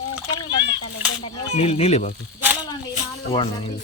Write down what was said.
నీళ్ళు నీళ్ళు బాకు. బాగుంది నీళ్ళు.